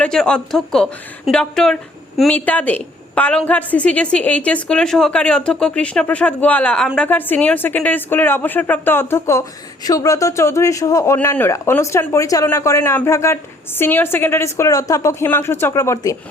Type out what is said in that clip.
কলেজের অধ্যক্ষ ডক্টর মিতা দে, পালংঘাট সিসিজেসি এইচএস স্কুলের সহকারী অধ্যক্ষ কৃষ্ণপ্রসাদ গোয়ালা, আমড়াঘাট সিনিয়র সেকেন্ডারি স্কুলের অবসরপ্রাপ্ত অধ্যক্ষ সুব্রত চৌধুরী সহ অন্যান্যরা। অনুষ্ঠান পরিচালনা করেন আমড়াঘাট সিনিয়র সেকেন্ডারি স্কুলের অধ্যাপক হিমাংশু চক্রবর্তী।